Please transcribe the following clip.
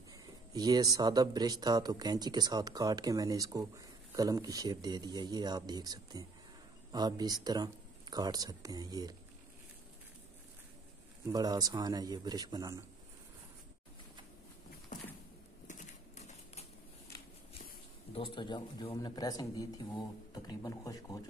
ये सादा ब्रश था तो कैंची के साथ काट के मैंने इसको कलम की शेप दे दी है। ये आप देख सकते हैं, आप भी इस तरह काट सकते हैं। ये बड़ा आसान है ये ब्रश बनाना। दोस्तों जो हमने प्रेसिंग दी थी वो तकरीबन खुश्क हो चुकी।